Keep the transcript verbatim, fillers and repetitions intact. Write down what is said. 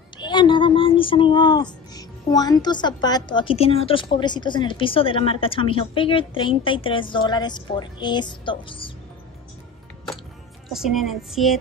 Vean nada más, mis amigas. Cuánto zapato. Aquí tienen otros pobrecitos en el piso de la marca Tommy Hilfiger. treinta y tres dólares por estos. Los tienen en siete.